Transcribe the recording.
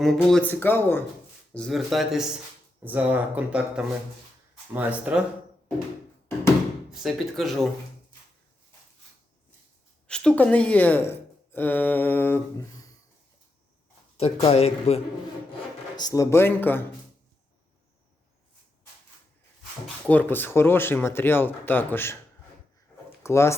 Кому було цікаво, звертайтесь за контактами майстра. Все підкажу. Штука не є така, якби слабенька. Корпус хороший, матеріал також класний.